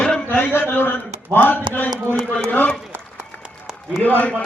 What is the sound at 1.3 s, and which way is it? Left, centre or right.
Speech, left.